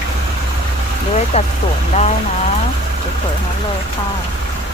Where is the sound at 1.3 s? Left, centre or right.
Left.